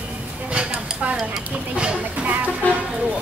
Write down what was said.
ផ្ទះលេខ17 អាគេទៅយកមិនដើម។